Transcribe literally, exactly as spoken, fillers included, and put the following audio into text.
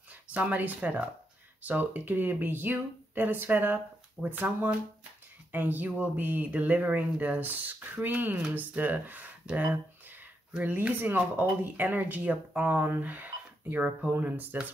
Somebody's fed up. So it could either be you that is fed up with someone, and you will be delivering the screams, the, the releasing of all the energy upon your opponents. That's